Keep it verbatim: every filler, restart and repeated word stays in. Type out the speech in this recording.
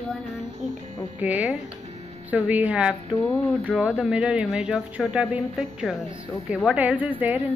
On it. Okay. So we have to draw the mirror image of Chhota Bheem pictures. Okay. What else is there in